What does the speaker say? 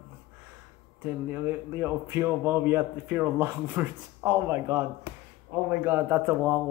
Teleophobia, the fear of long words. Oh my god. Oh my god, that's a long